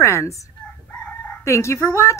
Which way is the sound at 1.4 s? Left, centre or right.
Left.